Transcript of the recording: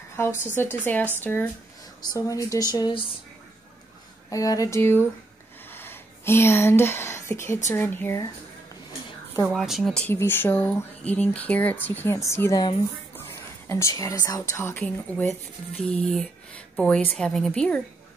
House is a disaster. So many dishes I gotta do. And the kids are in here. They're watching a TV show, eating carrots. You can't see them. And Chad is out talking with the boys having a beer.